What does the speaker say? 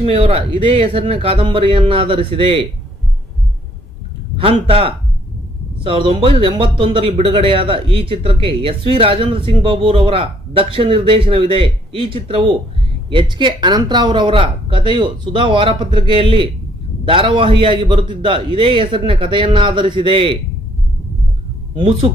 ಲಕ್ಷ್ಮಿಯವರ ಇದೇ ಹೆಸರಿನ ಕಾದಂಬರಿಯನ್ನಾಧರಿಸಿದೆ. ಹಂತ 1981ರಲ್ಲಿ ಬಿಡುಗಡೆಯಾದ ಈ ಚಿತ್ರಕ್ಕೆ ಎಸ್.ವಿ. ರಾಜೇಂದ್ರ ಸಿಂಗ್ ಬಾಬುರವರ ದಕ್ಷ ನಿರ್ದೇಶನವಿದೆ. ಈ ಚಿತ್ರವು ಎಚ್.ಕೆ. ಅನಂತರಾವ್ರವರ ಕಥೆಯು ಸುಧಾ ವಾರಪತ್ರಿಕೆಯಲ್ಲಿ ಧಾರಾವಾಹಿಯಾಗಿ ಬರುತ್ತಿದ್ದ ಇದೇ ಹೆಸರಿನ ಕಥೆಯನ್ನಾಧರಿಸಿದೆ. ಮುಸುಕು.